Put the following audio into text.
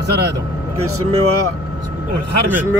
هذا كيسميوها والحرمل.